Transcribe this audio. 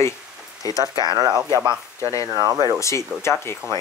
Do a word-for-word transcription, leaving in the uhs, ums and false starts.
Thì tất cả nó là ốc da băng, cho nên là nó về độ xịn, độ chất thì không phải.